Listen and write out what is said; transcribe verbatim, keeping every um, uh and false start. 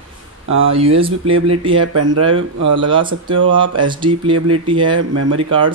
U S B playability है, pen drive लगा सकते हो आप, S D playability है, मेमोरी कार्ड।